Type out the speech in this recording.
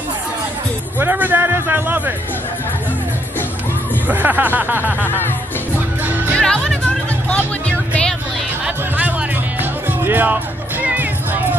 Whatever that is, I love it. Dude, I want to go to the club with your family. That's what I want to do. Yeah. Seriously.